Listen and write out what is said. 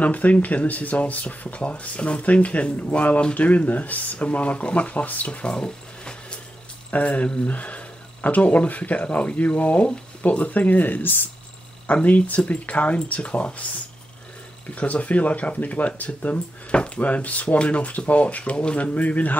I'm thinking this is all stuff for class, and I'm thinking while I'm doing this and while I've got my class stuff out, I don't want to forget about you all, but the thing is, I need to be kind to class because I feel like I've neglected them. I'm swanning off to Portugal and then moving.